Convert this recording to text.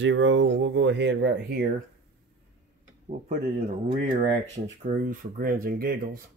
Zero, we'll go ahead right here. We'll put it in the rear action screws for grins and giggles.